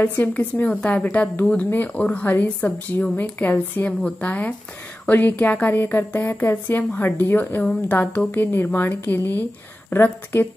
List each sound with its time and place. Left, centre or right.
0.0 s a woman's voice: left